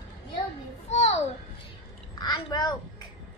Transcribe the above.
Beautiful. I'm broke.